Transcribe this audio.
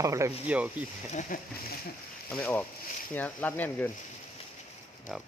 อะไรเยี่ยวขี้ มันไม่ออกเนี่ยรัดแน่นเกิน ครับ